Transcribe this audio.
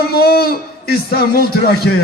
İstanbul, İstanbul Trakya'ya.